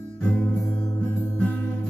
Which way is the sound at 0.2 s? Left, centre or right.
Centre.